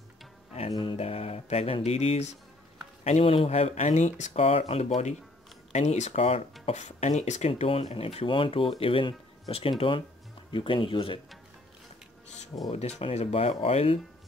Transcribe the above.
and pregnant ladies, anyone who have any scar on the body, any scar of any skin tone, and if you want to even your skin tone, you can use it. So this one is a bio oil.